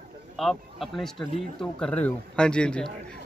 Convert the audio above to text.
आप अपनी स्टडी तो कर रहे हो। हाँ जी, हाँ जी।